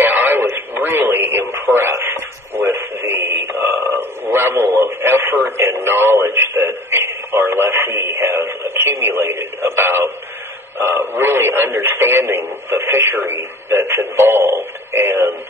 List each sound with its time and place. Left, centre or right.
0.0 s radio: right
2.5 s radio: right
5.6 s a sound: right
6.9 s radio: right
8.2 s radio: right
8.5 s radio: right
10.8 s speech: right